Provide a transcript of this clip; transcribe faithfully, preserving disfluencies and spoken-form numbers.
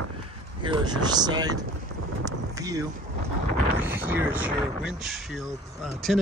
Here is your side view. Here's your windshield uh, tinted.